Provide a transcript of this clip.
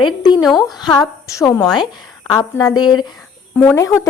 দিনও হাফ সময় আপনাদের মনে হতে।